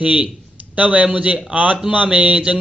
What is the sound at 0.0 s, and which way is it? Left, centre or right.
Speech, right.